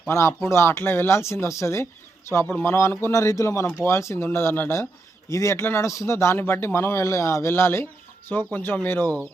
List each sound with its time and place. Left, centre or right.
0.1 s speech: left
5.3 s speech: left